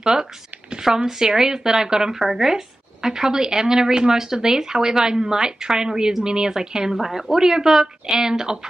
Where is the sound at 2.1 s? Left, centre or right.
Centre.